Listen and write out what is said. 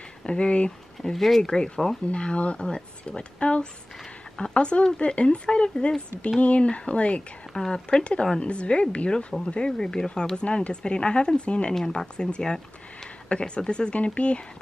I'm very, very grateful. Now let's see what else. Also, the inside of this being like printed on is very beautiful, very, very beautiful. I was not anticipating. I haven't seen any unboxings yet. Okay, so this is going to be